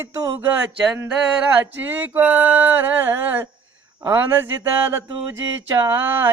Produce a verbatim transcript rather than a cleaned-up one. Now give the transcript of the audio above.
तू ग चंद्राची कोर, अन शीतल तुझी छाया.